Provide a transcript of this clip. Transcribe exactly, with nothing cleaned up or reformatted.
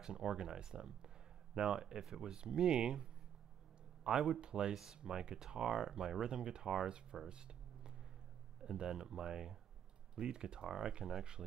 And organize them. Now, if it was me, I would place my guitar, my rhythm guitars first, and then my lead guitar. I can actually